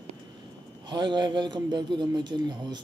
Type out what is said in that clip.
Hi guys, welcome back to my channel Host.